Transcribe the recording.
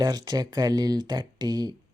ഇടർച്ചക്കല്ലിൽ തട്ടി.